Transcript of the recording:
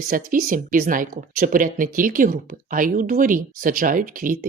68 «Пізнайко» чепурять не тільки групи, а й у дворі саджають квіти.